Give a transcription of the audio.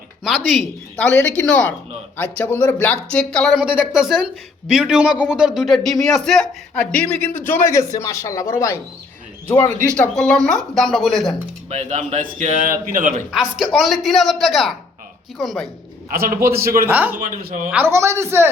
মাদি। তাহলে এটা কি নর? নর। আচ্ছা বন্ধুরা, ব্ল্যাক চেক কালারের মধ্যে দেখতেছেন বিউটি হুমা কবুতর, দুইটা ডিমই আছে, আর ডিমই কিন্তু জমে গেছে মাশাআল্লাহ। বড় ভাই, জোয়ার ডিস্টার্ব করলাম না, দামটা বলে দেন। ভাই, দামটা আজকে 3000 ভাই। আজকে অনলি 3000 টাকা। হ্যাঁ। কি কোন ভাই? আচ্ছা, একটু 2500 করে হ্যাঁ? দিন, তোমার ডিম সহ। আরো কমাই দিছে।